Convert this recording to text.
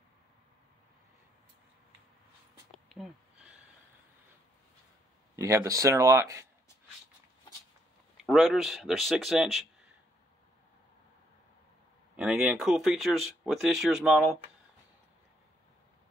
You have the Centerlock rotors. They're 6-inch. And again, cool features with this year's model.